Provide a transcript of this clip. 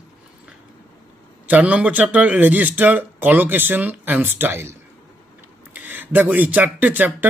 4 number chapter register, collocation and style. দেখো, এই চারটে চ্যাপ্টার।